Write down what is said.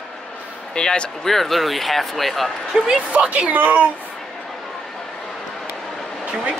Hey guys, we are literally halfway up. Can we fucking move? Can we?